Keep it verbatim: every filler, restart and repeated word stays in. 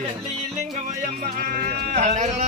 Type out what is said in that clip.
లింగమయమ్మ.